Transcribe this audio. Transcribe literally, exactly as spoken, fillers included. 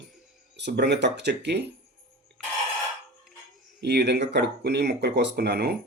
శుభ్రంగా తొక్క చెక్కి ఈ విధంగా కడుక్కుని ముక్కలు కోసుకున్నాను.